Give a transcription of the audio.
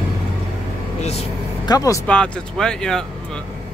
There's a couple of spots it's wet, yeah.